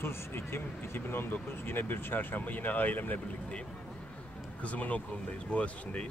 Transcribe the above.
30 Ekim 2019, yine bir çarşamba, yine ailemle birlikteyim. Kızımın okulundayız, Boğaziçi'ndeyiz.